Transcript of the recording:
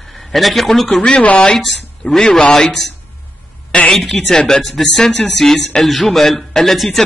هنا كيقول لك rewrite، rewrite، أعيد كتابة، the sentences، الجمل التي.